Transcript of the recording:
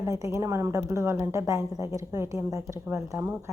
అయితే మనం డబ్బులు కావాలంటే బ్యాంక్ దగ్గరకు, ATM దగ్గరకు వెళ్తాము.